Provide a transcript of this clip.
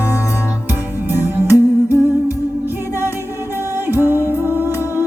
난 누구 기다리나요?